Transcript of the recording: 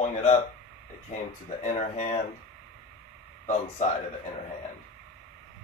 Swung it up, it came to the inner hand, thumb side of the inner hand.